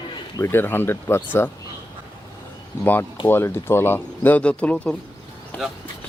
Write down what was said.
বিটের 100 বাচ্চা, বাঁট কোয়ালিটি তলা। দেও দেও, তোলো তোলো।